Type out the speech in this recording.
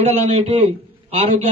క్రీడలు అనేటి ఆరోగ్య.